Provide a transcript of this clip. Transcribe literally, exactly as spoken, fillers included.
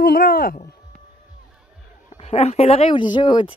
راهم راهم الا غير الجود.